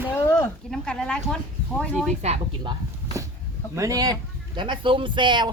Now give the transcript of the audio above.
เด้อ กินน้ำกันหลายๆคนโห้ยโห้ย ซีพิซซ่าบ่กินบ่ มื้อนี้จะมาซุ่มแซว